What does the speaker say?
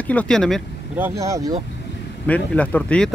Aquí los tiene, mire. Gracias a Dios. Mire, y las tortillitas.